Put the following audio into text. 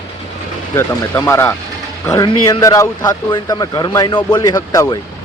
જો તમે તમારા ઘરની અંદર આવું થતું હોય ને તમે ઘરમાં ન બોલી શકતા હોય.